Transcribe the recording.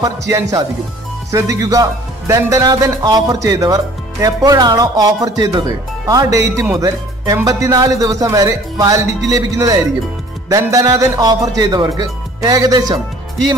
ചെയ്യാൻ സാധിക്കും. ശ്രദ്ധിക്കുക, ധൻധനാധൻ ഓഫർ ചെയ്തവർ എപ്പോഴാണോ ഓഫർ ചെയ്തത് ആ ഡേറ്റ് മുതൽ 84 ദിവസം വരെ വാലിഡിറ്റി ലഭിക്കുന്നതായിരിക്കും. ധൻധനാധൻ ഓഫർ ചെയ്തവർക്ക് ഏകദേശം ഈ